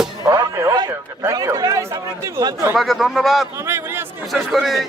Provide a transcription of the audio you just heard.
Okay, okay, okay, thank you. সবাইকে ধন্যবাদ, বিশেষ করে।